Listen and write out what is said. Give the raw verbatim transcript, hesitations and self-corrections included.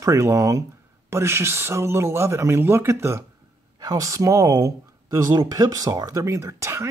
Pretty long, but it's just so little of it. I mean, look at the how small those little pips are. I mean, they're tiny.